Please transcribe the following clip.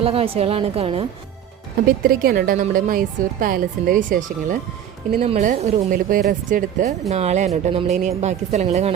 കാഴ്ചകളാണ് കാണുക. അപ്പോൾ ഇത്രയൊക്കെയാണ് കേട്ടോ നമ്മുടെ മൈസൂർ പാലസിന്റെ വിശേഷങ്ങൾ. ഇനി നമ്മൾ റൂമിൽ പോയി റെസ്റ്റ് എടുത്ത് നാളെയാണ് കേട്ടോ നമ്മളിനി ബാക്കി സ്ഥലങ്ങൾ കാണാൻ.